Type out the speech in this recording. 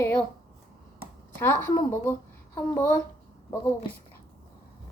자, 한번 먹어보겠습니다.